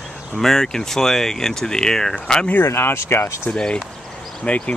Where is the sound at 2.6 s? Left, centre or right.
Left.